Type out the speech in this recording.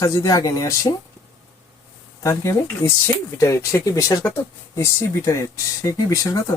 যদি আগে নিয়ে আসি তাহলে কি হবে? Is she betrayed, সে কি বিশ্বাসঘাতক? Is she betrayed, সে কি বিশ্বাসঘাতক?